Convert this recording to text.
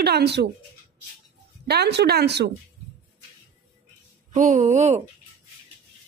डान्सू डान्सू डान्सू हो।